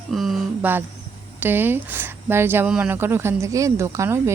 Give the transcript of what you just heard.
বাড়ি যাব মনে করো, ওখান থেকে দোকানও।